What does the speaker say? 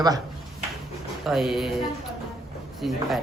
ป่ะ ต่อย 48